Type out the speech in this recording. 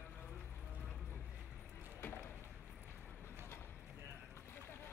(no speech)